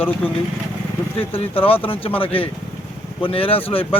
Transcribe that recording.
జరుగుతుంది. 53 తర్వాత నుంచి మనకి కొన్ని ఏరియాస్లో ఇబ్బంది.